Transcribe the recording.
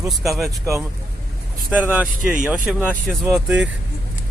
Truskaweczką 14 i 18 zł.